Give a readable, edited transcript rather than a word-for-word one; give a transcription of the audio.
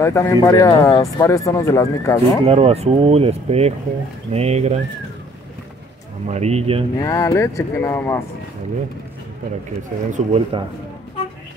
Hay también varios tonos de las micas, ¿no? Sí, claro, azul, espejo, negra, amarilla. Genial, cheque nada más. ¿Vale? Para que se den su vuelta.